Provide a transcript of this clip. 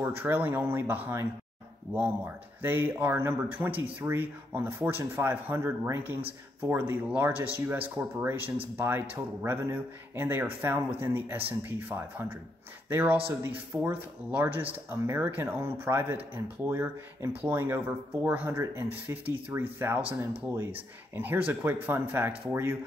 Trailing only behind Walmart. They are number 23 on the Fortune 500 rankings for the largest U.S. corporations by total revenue, and they are found within the S&P 500. They are also the fourth largest American-owned private employer, employing over 453,000 employees. And here's a quick fun fact for you.